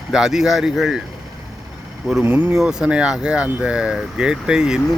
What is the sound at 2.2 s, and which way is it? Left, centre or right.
Speech, right.